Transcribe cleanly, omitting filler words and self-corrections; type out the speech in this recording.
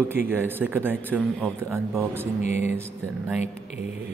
Okay guys, second item of the unboxing is the Nike Air.